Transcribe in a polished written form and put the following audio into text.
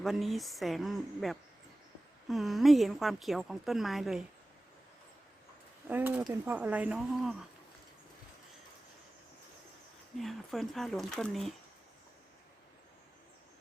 วันนี้แสงแบบ ไม่เห็นความเขียวของต้นไม้เลย เออ เป็นเพราะอะไรเนาะ เนี่ยเฟิร์นข้าหลวงต้นนี้